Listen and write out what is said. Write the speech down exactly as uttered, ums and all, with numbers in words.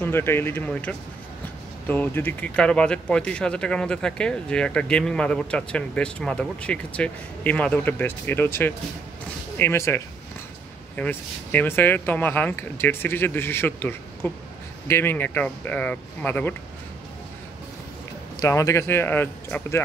সুন্দর একটা LED monitor. তো যদি কি কারো বাজেট পঁয়ত্রিশ হাজার টাকার মধ্যে থাকে, যে একটা গেমিং মাদারবোর্ড চাচ্ছেন, বেস্ট মাদারবোর্ড, সেক্ষেত্রে এই মাদারবোর্ডটা বেস্ট। এটা হচ্ছে এমএসআইয়ের এমএস এমএসআইয়ের টমাহক জেড সিরিজের দুশো সত্তর, খুব গেমিং একটা মাদারবোর্ড। তো আমাদের কাছে আপনাদের।